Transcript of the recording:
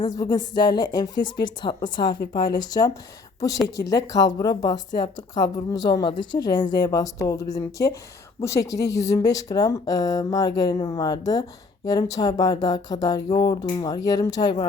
Bugün sizlerle enfes bir tatlı tarifi paylaşacağım. Bu şekilde kalbura bastı yaptık. Kalburumuz olmadığı için rendeye bastı oldu bizimki. Bu şekilde 125 gram margarinim vardı. Yarım çay bardağı kadar yoğurdum var. Yarım çay bardağı.